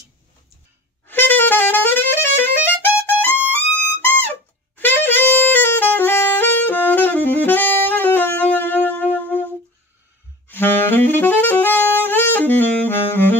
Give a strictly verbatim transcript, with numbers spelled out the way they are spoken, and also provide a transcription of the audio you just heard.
(no speech)